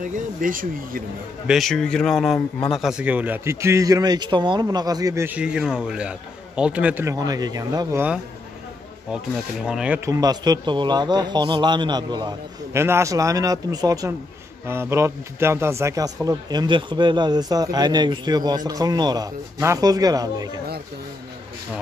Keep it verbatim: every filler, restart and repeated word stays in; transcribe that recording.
besh yuz yigirma. besh yuz yigirma ona manaqasiga bo'lyapti. ikki yuz yigirma ikki tomoni, bunaqasiga besh yuz yigirma bo'lyapti. olti metrlik xonaga ekanda bu. olti metrlik xonaga tumbasi to'rtta bo'ladi, xona laminat bo'ladi. Endi ana shu laminatni misol uchun biror bittasi zakaz qilib M D F qilib beringlar desa, aynak ustiga bosa qilinaveradi. Narxi o'zgaradi lekin. Narxi.